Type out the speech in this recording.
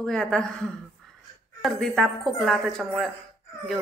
बघूया आता. सर्दी, ताप, खोकला त्याच्यामुळे. घेऊ.